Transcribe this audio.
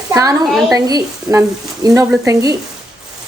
ನಾನು, ನನ್ನ ತಂಗಿ, ನನ್ನ ಇನ್ನೊಬ್ಳು ತಂಗಿ.